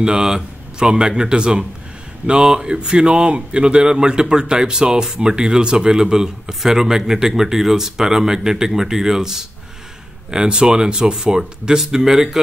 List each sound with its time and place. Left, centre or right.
0.0 s speech: centre